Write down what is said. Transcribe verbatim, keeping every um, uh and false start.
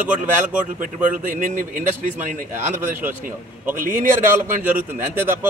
కోట్లు వేల కోట్ల పెట్టుబడులతో ఎన్నెన్ని ఇండస్ట్రీస్ మన ఆంధ్రప్రదేశ్లో వచ్చినాయో ఒక లీనియర్ డెవలప్మెంట్ జరుగుతుంది, అంతే తప్ప.